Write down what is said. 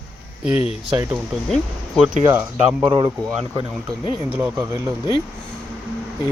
ఈ సైటు ఉంటుంది. పూర్తిగా డాంబర్ రోడ్డుకు ఆనుకొని ఉంటుంది. ఇందులో ఒక వెల్ ఉంది.